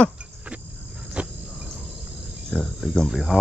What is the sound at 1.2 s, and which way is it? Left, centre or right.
Cricket, right.